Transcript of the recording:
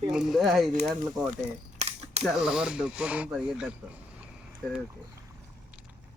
ముందే 5 గంటల కోటే, తెల్లవారు దుఃఖం పరిగెట్టేస్తాం. సరే, ఓకే.